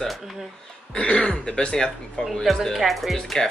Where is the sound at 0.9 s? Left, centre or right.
Left.